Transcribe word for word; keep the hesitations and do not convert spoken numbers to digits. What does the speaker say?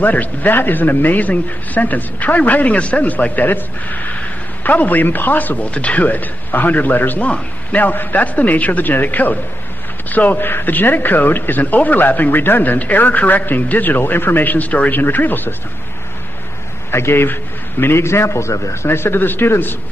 Letters. That is an amazing sentence. Try writing a sentence like that. It's probably impossible to do it a hundred letters long. Now, that's the nature of the genetic code. So the genetic code is an overlapping, redundant, error-correcting digital information storage and retrieval system. I gave many examples of this. And I said to the students,